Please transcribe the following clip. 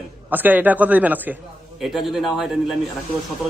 আজকে এটা কত দিবেন আজকে? এটা যদি না হয়, এটা নিলে আমি রাখতে পারবো 17।